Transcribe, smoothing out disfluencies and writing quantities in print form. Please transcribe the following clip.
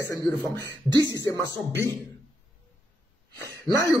uniform. This is a MASSOB being. Now you